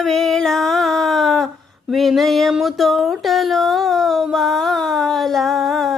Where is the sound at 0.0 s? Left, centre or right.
Centre.